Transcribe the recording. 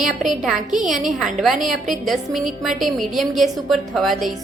આપણે ઢાંકી અને હાંડવાને આપણે 10 મિનિટ માટે મીડિયમ ગેસ ઉપર થવા દઈશું.